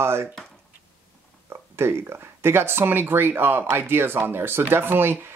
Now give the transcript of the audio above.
There you go. They got so many great ideas on there. So definitely